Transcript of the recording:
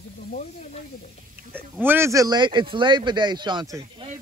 What is it? It's Labor Day, Shanti.